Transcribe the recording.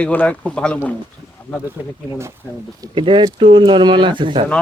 এগুলা খুব ভালো মনে হচ্ছে না। আপনাদের চোখে কি মনে হচ্ছে আমি বুঝতে এটা একটু নর্মাল আছে স্যার।